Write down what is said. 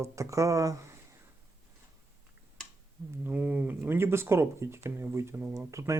Така. Ну, ніби з коробки тільки не витягнула. Тут навіть.